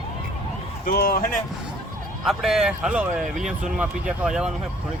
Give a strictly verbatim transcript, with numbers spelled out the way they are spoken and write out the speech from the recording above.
તો હે ને આપણે હાલો હવે વિલિયમસનમાં પીઝા ખાવા જવાનું છે થોડીક.